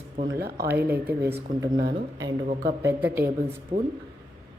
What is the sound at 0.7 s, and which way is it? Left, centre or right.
Speech, centre.